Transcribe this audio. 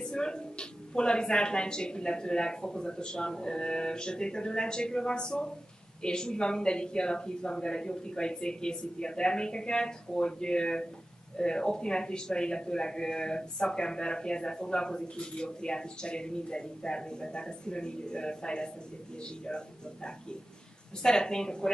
Polarizált lencsék, illetőleg fokozatosan sötétedő lencsékről van szó, és úgy van mindegyik kialakítva, mivel egy optikai cég készíti a termékeket, hogy optimetrista, illetőleg szakember, aki ezzel foglalkozik, tud dioptriát is cserélni mindegyik termékbe, tehát ezt külön így fejlesztették ki és így alakították ki. Most szeretnénk akkor